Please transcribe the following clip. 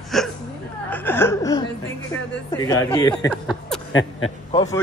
De nada. Mas tem que agradecer. Obrigado, Gui. Qual foi?